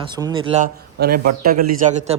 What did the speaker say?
ಸುಮ್ಮನಿರ್ಲ, ಮನೆ ಬಟ್ಟೆ ಗಲೀಜಾಗುತ್ತೆ.